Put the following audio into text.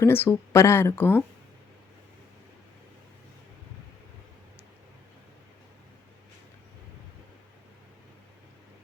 சூப்பராக இருக்கும்.